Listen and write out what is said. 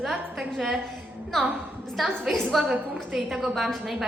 Lat, także no, znam swoje słabe punkty i tego bałam się najbardziej.